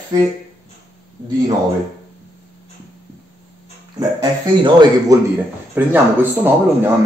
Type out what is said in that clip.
F di 9. Beh, f di 9 che vuol dire? Prendiamo questo 9 e lo andiamo a